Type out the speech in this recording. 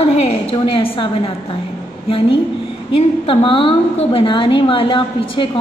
है जो उन्हें ऐसा बनाता है। यानी इन तमाम को बनाने वाला पीछे।